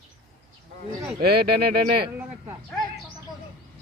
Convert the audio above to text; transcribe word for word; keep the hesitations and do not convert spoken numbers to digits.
এ ডেনে ডেনে।